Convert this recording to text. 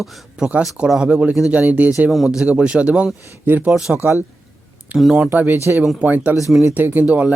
প্রকাশ করা হবে বলে কিন্তু জানিয়ে দিয়েছে এবং মধ্যশিক্ষা পরিষদ। এবং এরপর সকাল 9টা বেজে এবং 45 মিনিট থেকে কিন্তু অনলাইন।